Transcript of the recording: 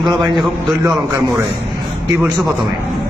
বাহিনী যখন দল্য অলঙ্কার মোড়ে কি বলছো প্রথমে?